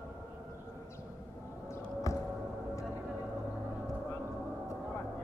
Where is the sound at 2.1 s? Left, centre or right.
Left.